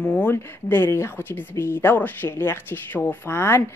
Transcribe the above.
Moule ديري اخوتي بزبيده ورشي عليه أختي الشوفان.